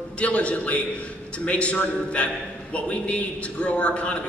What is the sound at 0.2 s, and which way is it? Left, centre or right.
A man's voice, left.